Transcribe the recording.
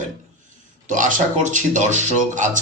তো আশা করছি দর্শক, আজ।